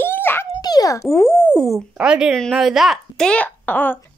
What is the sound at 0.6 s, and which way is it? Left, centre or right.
Speech, left.